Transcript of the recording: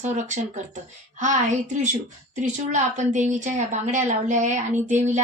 संरक्षण करतं. हा आहे त्रिशूळ. त्रिशूळला आपण देवीच्या ह्या बांगड्या लावल्या आहे आणि देवीला.